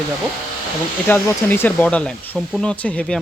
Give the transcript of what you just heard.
যাব। এবং এটা আসবে হচ্ছে নিচের বর্ডার লাইন, সম্পূর্ণ হচ্ছে হেভি।